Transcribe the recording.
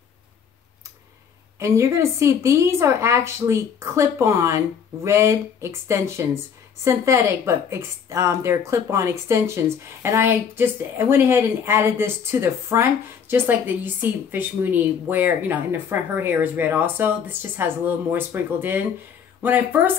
And you're going to see these are actually clip-on red extensions. Synthetic, but they're clip-on extensions. And I went ahead and added this to the front, just like that you see Fish Mooney wear, you know, in the front, her hair is red also. This just has a little more sprinkled in. When I first